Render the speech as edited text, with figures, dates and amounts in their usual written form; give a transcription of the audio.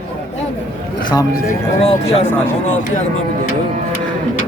Samiri. 16 yarıma, 16 yarıma budur.